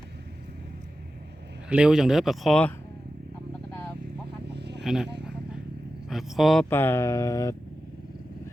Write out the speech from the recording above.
เร็วอย่างเด้อปลาคอ อันน่ะ ปลาคอปลา